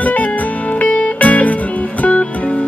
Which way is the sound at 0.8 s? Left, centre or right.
Left.